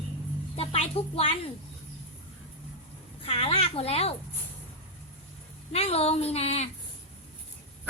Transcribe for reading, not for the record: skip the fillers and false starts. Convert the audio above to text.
จะไปทุกวัน ขาลากหมดแล้ว นั่งลงมีนา